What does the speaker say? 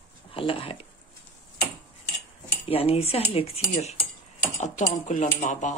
هلا هاي يعني سهلة كتير، قطعهم كلهم مع بعض.